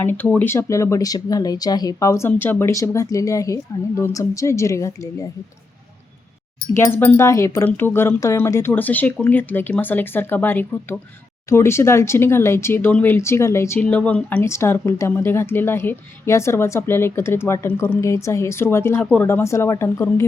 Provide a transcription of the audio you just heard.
आणि थोडीशी आपल्याला बडीशेप घालायची आहे. पाव चमचा बडीशेप घातलेली आहे आणि 2 चमचे जिरे घातलेले आहेत. गॅस बंद आहे, परंतु गरम तव्यामध्ये थोडंसं शेकून घेतलं की मसाला एकसारखा बारीक होतो. थोडीशी दालचिनी घालायची, 2 वेलची घालायची, लवंग आणि स्टार फूल त्यामध्ये घातलेलं आहे. या सर्वांचं आपल्याला एकत्रित वाटण करून घ्यायचं आहे. सुरुवातीला हा कोरडा मसाला वाटण करून घेऊ.